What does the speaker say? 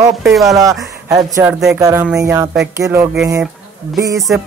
OP वाला headshot देकर हमें यहाँ पे किल हो गए हैं 20।